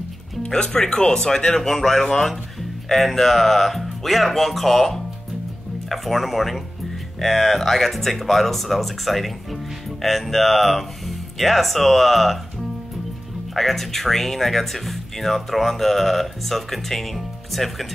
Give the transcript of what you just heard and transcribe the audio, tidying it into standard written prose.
It was pretty cool. So I did a one ride along, and we had one call at 4 in the morning, and I got to take the vitals, so that was exciting. And yeah, so I got to train. I got to, you know, throw on the self-containing.